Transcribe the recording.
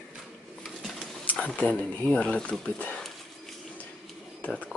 And then in here a little bit, that.